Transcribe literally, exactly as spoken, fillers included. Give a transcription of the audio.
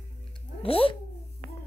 뭐?